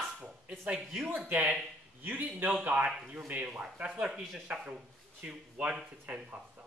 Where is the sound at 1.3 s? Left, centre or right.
Right.